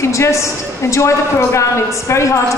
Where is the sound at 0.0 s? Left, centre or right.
Left.